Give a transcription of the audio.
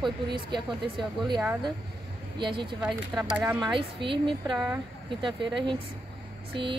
Foi por isso que aconteceu a goleada e a gente vai trabalhar mais firme para quinta-feira a gente se